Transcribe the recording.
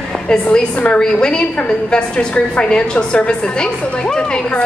Is Lisa Marie Winning from Investors Group Financial Services, Inc. I'd also like to thank our